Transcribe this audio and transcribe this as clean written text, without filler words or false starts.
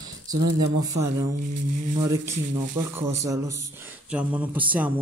Se noi andiamo a fare un orecchino o qualcosa, diciamo, non possiamo.